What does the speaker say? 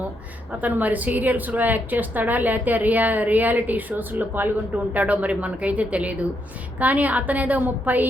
అతను మరి సీరియల్స్లో యాక్ట్ చేస్తాడా లేకపోతే రియాలిటీ షోస్లో పాల్గొంటూ ఉంటాడో మరి మనకైతే తెలియదు. కానీ అతనేదో 30